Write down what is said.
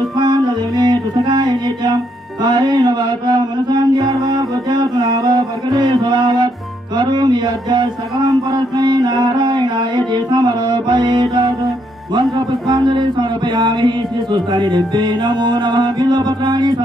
पुष्पाञ्जलि मे तुसकाय नित्यं कायेन वाचा मनसान्द्यार्वा बुद्ध्यात्मना वा प्रकृते स्वभावात् करोमि यद्य सकलं परस्मै नारायणाय ते समर्पयेतत्। मन्त्रपुष्पाञ्जलि समर्पयामि। श्री स्वस्थानी दिव्ये नमो नमः। बिल्वपत्राणि।